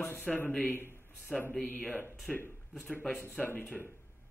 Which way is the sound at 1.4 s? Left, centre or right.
Left.